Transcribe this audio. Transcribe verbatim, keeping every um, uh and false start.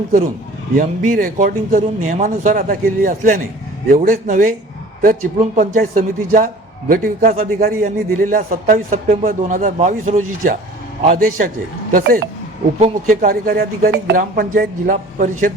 करून एम बी रेकॉर्डिंग करून नियमानुसार अदा केलेली असल्याने, एवढेच नव्हे तर चिपळूण पंचायत समितीच्या गटविकास अधिकारी यांनी दिलेल्या सत्तावीस सप्टेंबर दोन हजार बावीस रोजीच्या आदेशाचे, तसेच उपमुख्य कार्यकारी अधिकारी, ग्रामपंचायत, जिल्हा परिषद.